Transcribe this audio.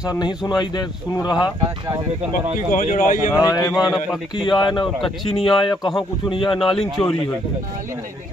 नहीं सुनाई दे सुन रहा। पक्की कहाँ जुड़ाई है? हाँ, ना पक्की आए ना कच्ची नहीं आए, कहाँ कुछ नहीं आए, नालिन चोरी हुई।